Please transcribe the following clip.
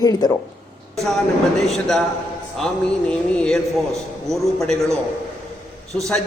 ಹೇಳಿದರು. ಸಹ ನಮ್ಮ ದೇಶದ army, navy, air force ಮೂರೂ ಪಡೆಗಳು ಸುಸಜ್ಜಿತ.